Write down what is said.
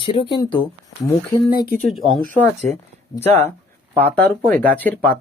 গাছেরও কিন্তু মুখের ন্যায় কিছু অংশ আছে যা পাতার উপরে, গাছের পাতা।